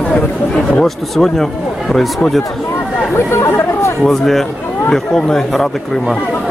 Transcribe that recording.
Вот что сегодня происходит возле Верховной Рады Крыма.